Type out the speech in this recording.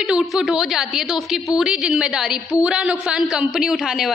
टूट फूट हो जाती है तो उसकी पूरी जिम्मेदारी, पूरा नुकसान कंपनी उठाने वाली।